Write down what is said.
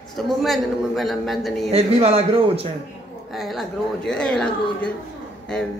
Sto momento non mi viene in mente niente. Evviva la croce! La croce, la croce.